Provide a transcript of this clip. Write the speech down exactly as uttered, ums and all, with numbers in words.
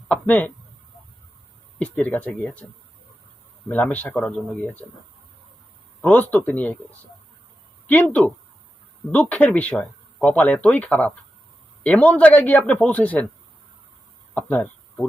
আপনি স্ত্রীর কাছে গিয়েছেন, মেলামেশা করার জন্য গিয়েছেন, প্রস্তুতি নিয়ে গিয়েছেন, কিন্তু দুঃখের বিষয়, কপাল এতই খারাপ, এমন জায়গায় গিয়ে আপনি পৌঁছেছেন আপনার।